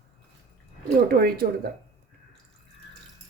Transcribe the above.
ഇതിലോട്ട് ഒഴിച്ചു കൊടുക്കാം.